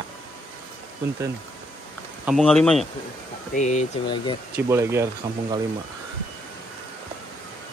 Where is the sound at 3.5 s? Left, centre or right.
Left.